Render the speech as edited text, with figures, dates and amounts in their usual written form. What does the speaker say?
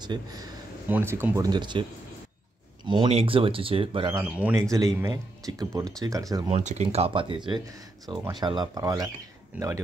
3 சிக்கும் பொரிஞ்சிருச்சு. 3 x வச்சுச்சு. But ஆனால் அந்த 3 எக்ஸுலேயுமே சிக்கு பொரிச்சு கடைசி அந்த 3 சிக்கையும் காப்பாற்றிடுச்சு. ஸோ மாஷா அல்லாஹ், பரவாயில்ல. இந்த வாட்டி.